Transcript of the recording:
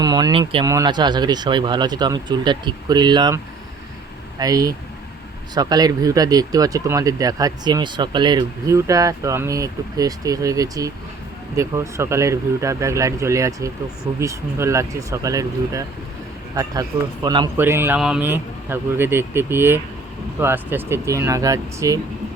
Morning, কেমন আছো? আশা করি সবাই ভালো আছে। তো আমি চুলটা ঠিক করে নিলাম। এই সকালের ভিউটা দেখতে পাচ্ছ, তোমাদের দেখাচ্ছি আমি সকালের ভিউটা। তো আমি একটু ফ্রেশ ট্রেশ হয়ে গেছি। দেখো সকালের ভিউটা, ব্যাক লাইট জ্বলে আছে, তো খুবই সুন্দর লাগছে সকালের ভিউটা। আর ঠাকুর প্রণাম করে নিলাম আমি ঠাকুরকে দেখতে পেয়ে। তো আস্তে আস্তে ট্রেন আগাচ্ছে।